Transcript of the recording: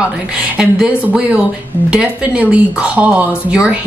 And this will definitely cause your